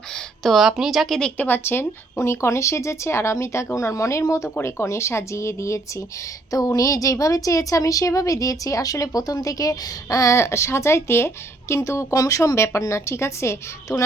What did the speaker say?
তো আপনি যাকে দেখতে পাচ্ছেন উনি কনে সেজেছে, আর আমি তাকে ওনার মনের মতো করে কনে সাজিয়ে দিয়েছি। তো উনি যেভাবে চেয়েছে আমি সেভাবে দিয়েছি। আসলে প্রথম থেকে সাজাইতে কিন্তু কমসম ব্যাপার না, ঠিক আছে? তো।